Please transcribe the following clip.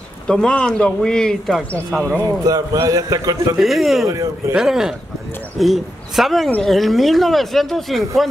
Tomando agüita, qué sabroso. Ya está contando la historia, hombre. Espérame. Y, ¿saben? En 1950.